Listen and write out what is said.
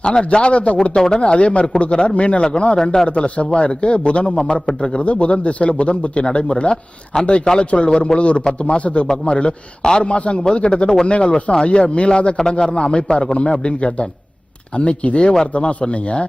ஆனால் ஜாதகத்தை கொடுத்த உடனே அதே மாதிரி கொடுக்கிறார். மீன லக்னம், ரெண்டாம் இடத்துல செவ்வாய் இருக்கு, புதனும் அமரப்பட்டிருக்கிறது. புதன் திசையில புதன் புத்தி நடைமுறையில அன்றைய காலச்சூழல் வரும்பொழுது ஒரு 10 மாசத்துக்கு பக்கமா 6 மாசங்கும் போது கிட்டத்தட்ட 1.25 வருஷம் ஐயா மீளாத கடன்காரன அமைப்பா இருக்கணுமே அப்படின்னு கேட்டேன். அன்னைக்கு இதே வார்த்தை தான் சொன்னீங்க.